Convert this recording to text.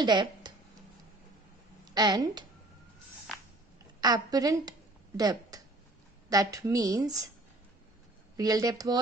Depth and apparent depth. That means real depth.